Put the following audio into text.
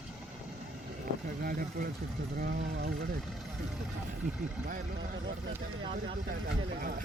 आता गाड्या पळत सुटतात राव, अवघड आहे.